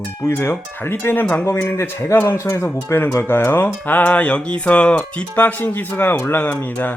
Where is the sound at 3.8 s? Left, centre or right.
Left.